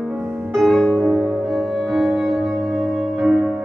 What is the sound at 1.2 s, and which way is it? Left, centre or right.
Music, centre.